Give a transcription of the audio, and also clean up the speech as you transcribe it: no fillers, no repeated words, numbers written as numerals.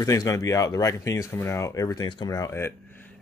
Everything's going to be out. The rack and pinion's coming out. Everything's coming out at